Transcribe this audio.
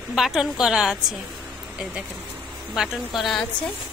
Button করা আছে, এই দেখেন বাটন করা আছে।